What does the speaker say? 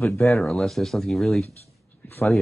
Bit better unless there's something really funny.